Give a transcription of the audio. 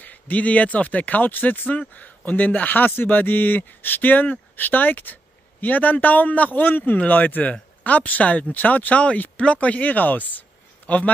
Die, die jetzt auf der Couch sitzen und denen der Hass über die Stirn steigt, ja dann Daumen nach unten, Leute. Abschalten. Ciao, ciao, ich block euch eh raus. Auf